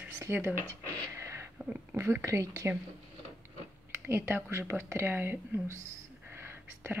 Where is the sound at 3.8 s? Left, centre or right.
Right.